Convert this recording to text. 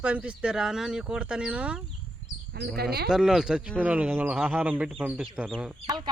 పంపిస్తే రానా నీ కొడతా నేను. అందుకని వస్తారు వాళ్ళు చచ్చిపోయిన వాళ్ళు కదా, వాళ్ళకి ఆహారం పెట్టి పంపిస్తారు.